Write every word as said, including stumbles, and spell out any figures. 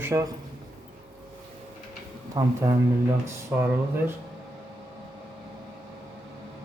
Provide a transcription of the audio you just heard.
Qovşaq tam təmirli aksesuarlıdır.